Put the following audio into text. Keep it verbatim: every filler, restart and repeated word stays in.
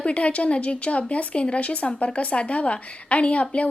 विद्यापीठाच्या नजीकच्या अभ्यास केंद्राशी संपर्क साधावा आणि आपल्या.